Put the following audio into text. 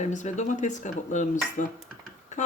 Ve domates kabuklarımızı da.